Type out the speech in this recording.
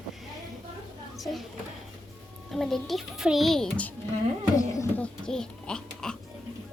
আমাদের ফ্রিজ। হ্যাঁ।